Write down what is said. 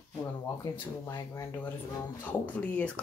We're gonna walk into my granddaughter's room. Hopefully it's